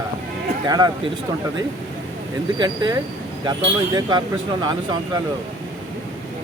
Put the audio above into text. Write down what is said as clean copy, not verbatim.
తేడా తెలుస్తుంటుంది. ఎందుకంటే గతంలో ఇదే కార్పొరేషన్లో 4 సంవత్సరాలు.